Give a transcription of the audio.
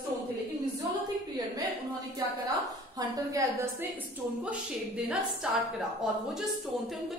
Stone थे। लेकिन Mesolithic period में उन्होंने क्या करा, हंटर गैदर्स ने स्टोन को शेप देना स्टार्ट करा और वो जो स्टोन थे उनको